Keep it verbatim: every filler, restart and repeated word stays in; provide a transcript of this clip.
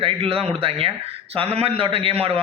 Title தான் கொடுத்தாங்க. So அந்த மாதிரி இந்த வட்டம் கேம் ஆடுவாங்க.